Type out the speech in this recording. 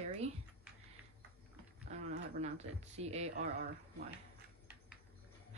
Carry. I don't know how to pronounce it. Carry.